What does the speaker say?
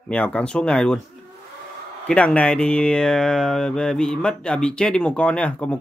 Mèo cắn suốt ngày luôn. Cái đằng này thì bị mất, bị chết đi một con nhá, có một.